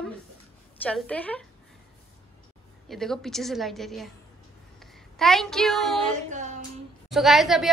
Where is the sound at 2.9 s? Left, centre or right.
Centre.